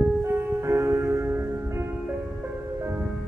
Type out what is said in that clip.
(no speech)